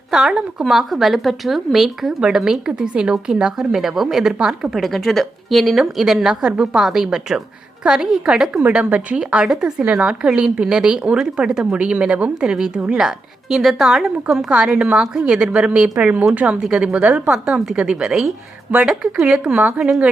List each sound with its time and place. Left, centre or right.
0.1 s a woman's voice: centre